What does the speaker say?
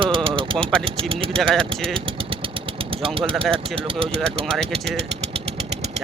কোম্পানির চিমনি দেখা যাচ্ছে, জঙ্গল দেখা যাচ্ছে, লোকে ওই জায়গায় ডোঙা রেখেছে।